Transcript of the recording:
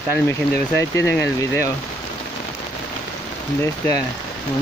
Tal, mi gente? Pues ahí tienen el video de este.